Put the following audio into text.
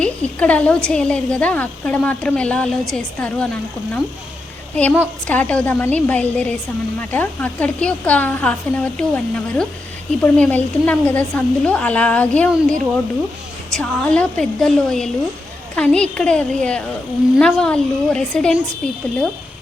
ఇక్కడ అలో చేయలేదు కదా, అక్కడ మాత్రం ఎలా అలో చేస్తారు అని అనుకున్నాం. ఏమో స్టార్ట్ అవుదామని బయలుదేరేసామన్నమాట. అక్కడికి ఒక half an hour to 1 hour. ఇప్పుడు మేము వెళ్తున్నాం కదా సందులో, అలాగే ఉంది రోడ్డు, చాలా పెద్ద లోయలు. కానీ ఇక్కడ ఉన్న వాళ్ళు రెసిడెన్స్ పీపుల్.